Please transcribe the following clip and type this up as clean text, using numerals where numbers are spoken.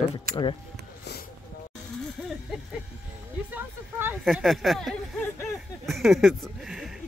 Perfect. Okay. You sound surprised every time.